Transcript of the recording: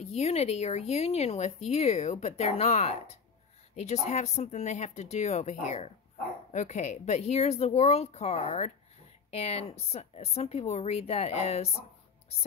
unity or union with you, but they're not. They just have something they have to do over here. Okay, but here's the World card, and some people read that as